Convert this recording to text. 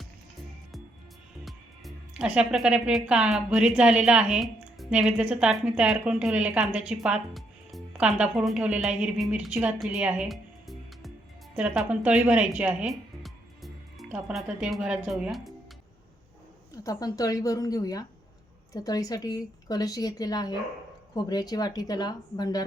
अशा प्रकारे आपले भरीत झालेलं आहे. नैवेद्याचं ताट मी तयार करून ठेवलेलं आहे. कांद्याची पात, कांदा फोडून ठेवलेला आहे, हिरवी मिरची घातलेली आहे. तर आता आपण तळी भरायची आहे. तर आपण आता देवघरात जाऊया. आता आपण तळी भरून घेऊया. तर तळीसाठी कलश घेतलेला आहे, खोबऱ्याची वाटी, त्याला भंडारा.